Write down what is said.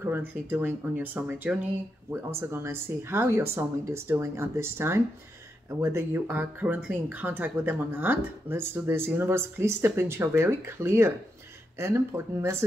Currently doing on your soulmate journey. We're also going to see how your soulmate is doing at this time, whether you are currently in contact with them or not. Let's do this. Universe, please step into a very clear and important message.